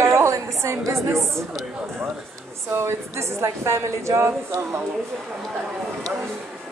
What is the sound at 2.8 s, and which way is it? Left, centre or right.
A woman's voice, right.